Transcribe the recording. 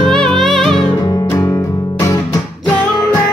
Don't let